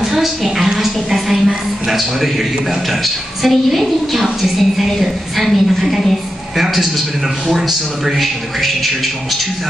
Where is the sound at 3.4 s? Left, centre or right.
Centre.